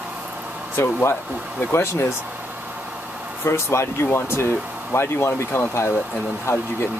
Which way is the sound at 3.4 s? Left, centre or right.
Left.